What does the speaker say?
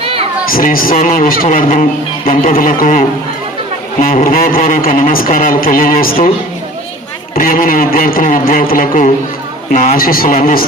శ్రీ సోమ విష్ణువర్ధన్ దంపతులకు నా హృదయపూర్వక నమస్కారాలు తెలియజేస్తూ, ప్రియమైన విద్యార్థిని విద్యార్థులకు నా ఆశీస్సులు అందిస్తూ.